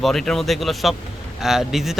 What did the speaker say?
বডিটার মধ্যে এগুলো সব ডিজিটাল।